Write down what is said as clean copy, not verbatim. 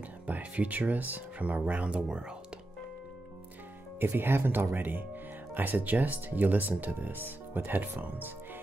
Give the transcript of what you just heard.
By futurists from around the world. If you haven't already, I suggest you listen to this with headphones.